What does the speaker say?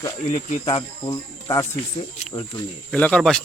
Electric তার ছিঁড়ছে, ওর জন্যে। এলাকার বাসিন্দা।